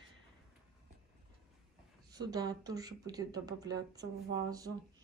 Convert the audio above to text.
Сюда тоже будет добавляться в вазу.